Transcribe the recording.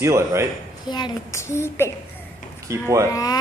Seal it, right? You had to keep it. Keep what?